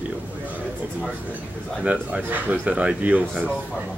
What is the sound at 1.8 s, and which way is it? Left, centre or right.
A man's voice, centre.